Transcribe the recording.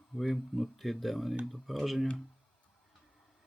Вимкнути, де вони відображення.